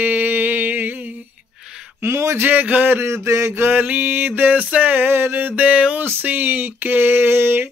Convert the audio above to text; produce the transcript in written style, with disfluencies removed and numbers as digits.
मुझे घर दे, गली दे, सैर दे उसी के।